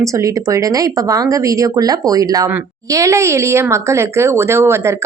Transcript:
சொல்லிட்டு போயிடுங்க. இப்போ வாங்க வீடியோக்குள்ளே போயிடலாம். ஏழை எளிய மக்களுக்கு உதவுவதற்காக.